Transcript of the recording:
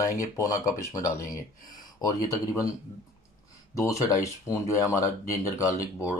बनाएंगे, 0.75 कप इसमें डालेंगे। और ये तकरीबन 2 से 2.5 स्पून जो है हमारा जिंजर गार्लिक।